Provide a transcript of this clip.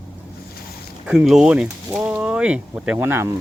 ครึ่งโลนี่โอ้ยว่าแต่หัวหน้า